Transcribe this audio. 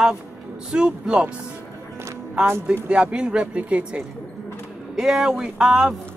Have two blocks and they are being replicated. Here we have